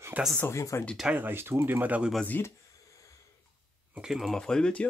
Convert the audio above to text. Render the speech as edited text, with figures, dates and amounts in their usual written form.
Das ist auf jeden Fall ein Detailreichtum, den man darüber sieht. Okay, machen wir Vollbild hier.